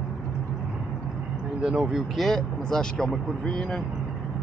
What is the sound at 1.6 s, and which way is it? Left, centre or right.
Speech, centre.